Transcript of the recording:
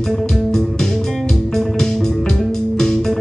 (no speech)